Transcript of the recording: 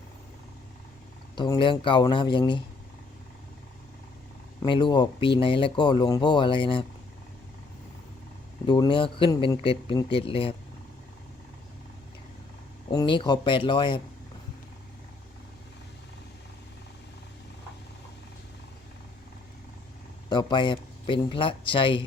ทองเหลืองเก่านะครับอย่างนี้ ไม่รู้ออกปีไหนแล้วก็หลวงพ่ออะไรนะครับ ดูเนื้อขึ้นเป็นเกล็ดเป็นเกล็ดเลยครับ องค์นี้ขอ800ครับ ต่อไปครับเป็นพระชัย